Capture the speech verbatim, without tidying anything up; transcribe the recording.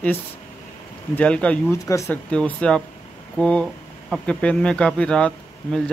इस जेल का यूज कर सकते हो, उससे आपको आपके पेन में काफ़ी राहत मिल जाए।